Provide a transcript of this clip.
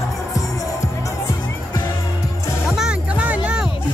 Come on, come on now.